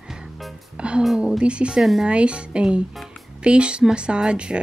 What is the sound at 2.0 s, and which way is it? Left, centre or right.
A woman's voice, right.